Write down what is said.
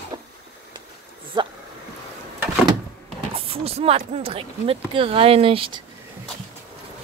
So. Fußmatten direkt mitgereinigt.